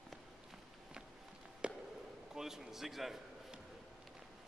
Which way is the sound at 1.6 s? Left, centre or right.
Right.